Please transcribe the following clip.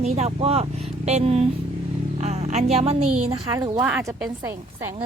นี้เราก็เป็น อัญมณีนะคะ หรือว่าอาจจะเป็นแสงเงิน